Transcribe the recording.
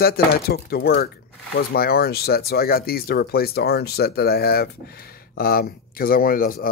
Set that I took to work was my orange set, so I got these to replace the orange set that I have because I wanted a